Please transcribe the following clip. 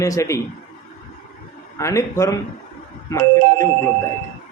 अनेक फर्म मार्केटमध्ये उपलब्ध आहेत.